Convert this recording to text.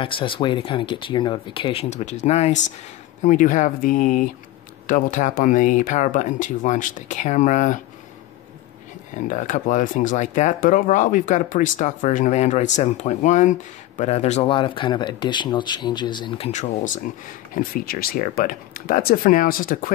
Access way to kind of get to your notifications, which is nice. And we do have the double tap on the power button to launch the camera and a couple other things like that. But overall, we've got a pretty stock version of Android 7.1, but there's a lot of kind of additional changes and controls and features here. But that's it for now. It's just a quick